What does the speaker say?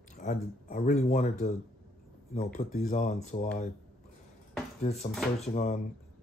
I really wanted to, you know, put these on, so I did some searching on